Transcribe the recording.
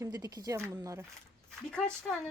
Şimdi dikeceğim bunları. Birkaç tane.